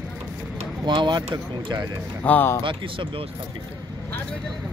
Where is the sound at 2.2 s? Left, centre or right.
Left.